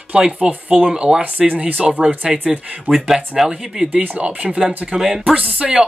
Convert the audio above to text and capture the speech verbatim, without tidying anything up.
Playing for Fulham last season, he sort of rotated with Bettinelli. He'd be a decent option for them to come in. Bristol City are